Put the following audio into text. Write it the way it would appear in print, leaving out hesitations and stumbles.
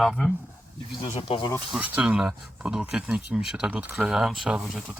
Prawym i widzę, że powolutku już tylne podłokietniki mi się tak odklejają. Trzeba będzie tutaj.